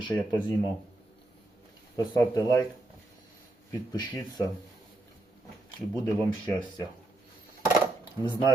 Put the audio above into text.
Що я познімав. Поставте лайк, підпишіться, і буде вам щастя. Не знаю.